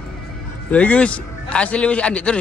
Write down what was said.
Lha iki wis asli wis andik terus.